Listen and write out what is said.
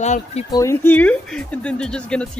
A lot of people in here, and then they're just gonna see.